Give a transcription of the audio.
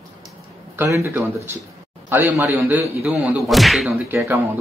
கழுண்டுட்டு வந்துருச்சு. அதே மாதிரி வந்து இதுவும் வந்து ஒன் சைடு வந்து கேட்காம வந்து.